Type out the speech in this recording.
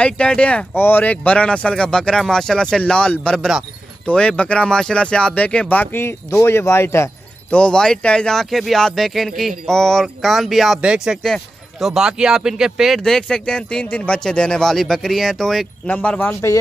White Ted है और एक बरा नस्ल का बकरा माशाल्लाह से लाल बरबरा। तो एक बकरा माशाल्लाह से आप देखें, बाकी दो ये वाइट है। तो वाइट टैड आंखें भी आप देखें इनकी और कान भी आप देख सकते हैं। तो बाकी आप इनके पेट देख सकते हैं, 3-3 बच्चे देने वाली बकरी हैं। तो एक नंबर 1 पे ये।